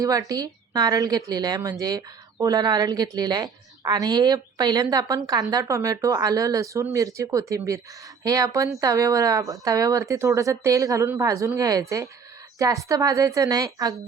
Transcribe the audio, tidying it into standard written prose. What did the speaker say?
वाटी नारळ घेतलेला आहे, म्हणजे ओला नारळ घेतलेला आहे. आणि हे पहिल्यांदा आपण कांदा, टोमॅटो, आलं, लसूण, मिरची, कोथिंबीर हे आपण तव्यावरती थोडंसं तेल घालून भाजून घ्यायचे. जास्त भाजायचं नाही, अगदी.